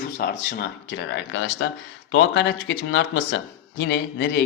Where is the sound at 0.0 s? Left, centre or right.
Left.